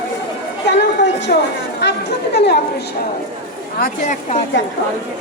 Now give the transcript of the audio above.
কেন হয়েছ আত্মবিধানে অগ্রসর? আছে একটা। দেখো।